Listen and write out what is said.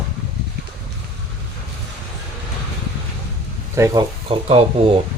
ใส่ของเก่าปู